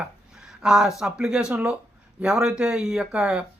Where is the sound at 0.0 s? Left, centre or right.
Centre.